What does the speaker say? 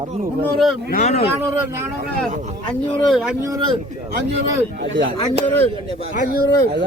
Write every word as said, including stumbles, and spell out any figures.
முந்நூறு, நானூறு, நானூறு, அஞ்சூறு, அஞ்சூறு, அஞ்சூறு, அஞ்சூறு, அஞ்சூறு.